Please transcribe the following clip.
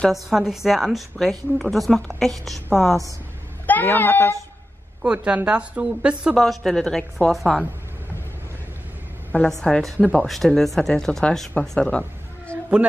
Das fand ich sehr ansprechend und das macht echt Spaß. Leon hat das... Gut, dann darfst du bis zur Baustelle direkt vorfahren. Weil das halt eine Baustelle ist, hat er total Spaß daran.